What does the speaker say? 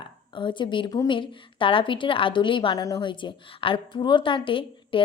হচ্ছে বীরভূমের তারাপীঠের আদলেই বানানো হয়েছে। আর পুরোটাতে।